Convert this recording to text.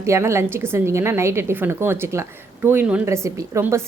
மத்தியானம் லஞ்சுக்கு செஞ்சிங்கன்னா நைட்டு டிஃபனுக்கும் வச்சுக்கலாம். 2 in 1 recipe. ரொம்ப.